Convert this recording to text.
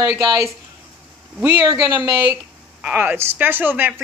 All right, guys, we are going to make a special event for